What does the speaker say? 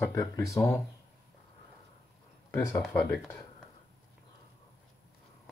Hat der Plisson besser verdeckt.